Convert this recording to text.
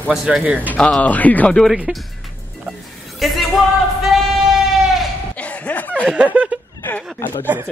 Watch this right here. Uh-oh, he's going to do it again. Is it worth it? I thought you were going to say